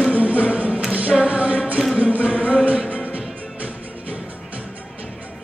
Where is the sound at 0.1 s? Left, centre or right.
Right.